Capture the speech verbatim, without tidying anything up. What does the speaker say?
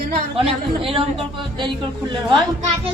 অনেক এরকম করে করে দেরি করে খুললে হয়।